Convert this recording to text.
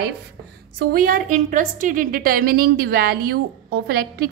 So we are interested in determining the value of electric